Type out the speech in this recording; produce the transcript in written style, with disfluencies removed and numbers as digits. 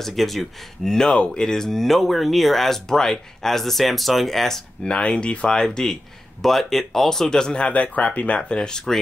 It gives you. No, it is nowhere near as bright as the Samsung S95D, but it also doesn't have that crappy matte finish screen.